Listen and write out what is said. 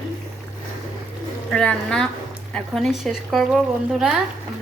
রান্না এখনই শেষ করব বন্ধুরা।